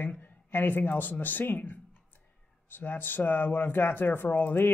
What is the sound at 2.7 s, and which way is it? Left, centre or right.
Speech, left.